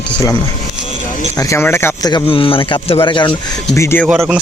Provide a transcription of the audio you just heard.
পারতেছিলাম না। আর ক্যামেরাটা কাঁপতে পারে, কারণ ভিডিও করার কোনো।